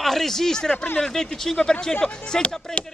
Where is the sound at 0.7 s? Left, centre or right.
Left.